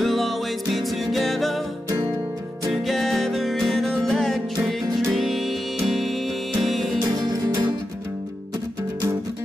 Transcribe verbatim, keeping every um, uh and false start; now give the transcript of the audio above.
We'll always be together, together in electric dreams.